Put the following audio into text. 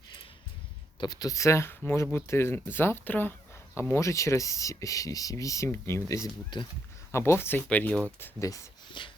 Тобто це може бути завтра, а може через 8 днів десь бути. Або в цей період десь.